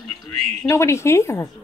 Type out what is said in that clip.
Nobody here.